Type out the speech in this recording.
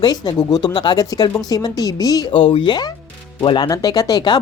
Guys, nagugutom na kagad si Kalbong Seaman TV. Oh yeah! Wala nang teka-teka,